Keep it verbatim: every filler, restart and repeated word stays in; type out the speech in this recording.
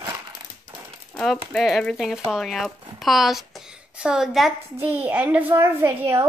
Oh, everything is falling out. Pause. So that's the end of our video.